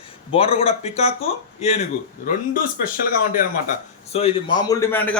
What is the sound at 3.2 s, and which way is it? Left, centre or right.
Speech, left.